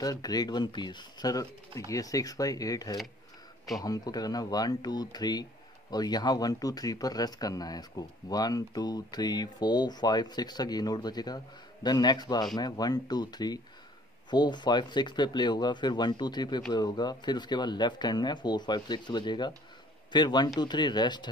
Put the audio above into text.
Sir grade 1 piece, sir ये 6/8 है, तो हमको क्या करना है 1 2 3 और यहाँ 1 2 3 पर रेस्ट करना है इसको। 1 2 3 4 5 6 तक ये नोट बजेगा। Then next बार में 1 2 3 4 5 6 पे प्ले होगा, फिर 1 2 3 पे प्ले होगा, फिर उसके बाद लेफ्ट हैंड में 4 5 6 बजेगा, फिर 1 2 3 रेस्ट।